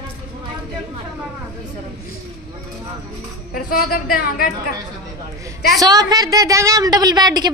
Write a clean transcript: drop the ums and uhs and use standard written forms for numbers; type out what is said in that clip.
फिर 100 जब देवांगे का। 100 फिर दे देंगे हम डबल बेड के।